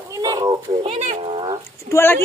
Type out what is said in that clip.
Ini. Dua lagi.